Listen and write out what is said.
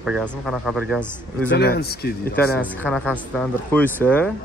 Gazmi, qanaqadir gaz o'zini Итальянский deydi. Итальянский qanaqasidandir qo'ysa.